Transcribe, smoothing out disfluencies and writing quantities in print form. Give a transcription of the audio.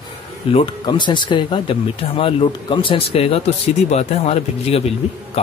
Load कम sense करेगा। जब metre हमारा लोड कम सेंस करेगा तो सीधी बात है हमारा बिजली का बिल भी।